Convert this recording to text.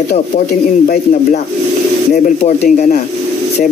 Ito, 14 invite na black. Level 14 ka na.